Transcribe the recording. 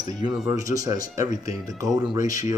The universe, just has everything. The golden ratio.